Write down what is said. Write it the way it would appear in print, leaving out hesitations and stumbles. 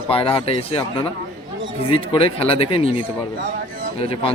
পায়রাহাটে এসে আপনারা ভিজিট করে খেলা দেখে নিয়ে নিতে পারবেন। এটা হচ্ছে।